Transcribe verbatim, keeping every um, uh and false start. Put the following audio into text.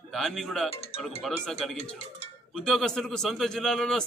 దాన్ని కూడా వాళ్ళకు భరోసా కలిగించడం, ఉద్యోగస్తులకు సొంత జిల్లాలలో.